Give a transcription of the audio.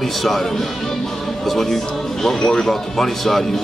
Side of it. Because when you worry about the money side, you